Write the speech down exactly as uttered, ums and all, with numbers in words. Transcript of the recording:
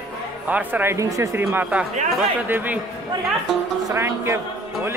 Horse riding से Shri Mata Vaishno Devi shrine के।